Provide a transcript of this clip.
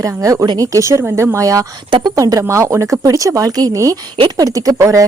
உடனே கிஷோர் வந்து மாயா தப்பு பண்றமா, உனக்கு பிடிச்ச வாழ்க்கையை நீ ஏற்படுத்திக்க போற.